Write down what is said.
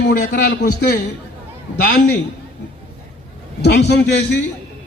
3 ఎకరాలకు వస్తే దాన్ని ధ్వంసం చేసి.